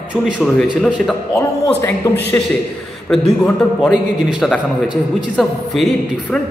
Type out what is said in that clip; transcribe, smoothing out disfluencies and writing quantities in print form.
Actually শুরু হয়েছিল সেটা অলমোস্ট একদম শেষে, প্রায় 2 ঘন্টার পরে গিয়ে জিনিসটা দেখানো হয়েছে, which is a very different.